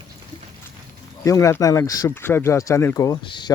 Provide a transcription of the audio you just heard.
Yung lahat na nag-subscribe sa channel ko,